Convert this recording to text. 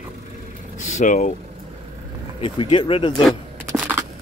So if we get rid of the